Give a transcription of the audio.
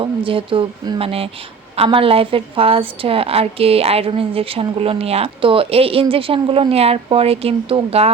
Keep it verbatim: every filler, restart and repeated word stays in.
যেহেতু মানে আমার লাইফের ফার্স্ট আর কি আয়রন ইঞ্জেকশানগুলো নেওয়া। তো এই ইঞ্জেকশানগুলো নেওয়ার পরে কিন্তু গা।